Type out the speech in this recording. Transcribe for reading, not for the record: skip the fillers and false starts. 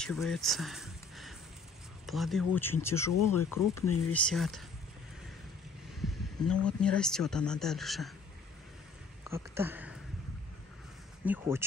Плоды очень тяжелые, крупные висят. Но вот не растет она дальше. Как-то не хочет.